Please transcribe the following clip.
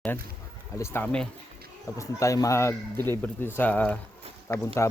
Yan, alis na kami. Tapos na tayo mag-deliver dito sa Tabon-Tabon.